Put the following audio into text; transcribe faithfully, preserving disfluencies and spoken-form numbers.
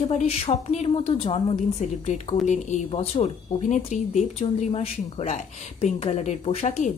একেবারে স্বপ্নের মতো জন্মদিন সেলিব্রেট করলেন এই বছর অভিনেত্রী দেবচন্দ্রিমা সিংহ রায়। পিঙ্ক কালারের পোশাকে।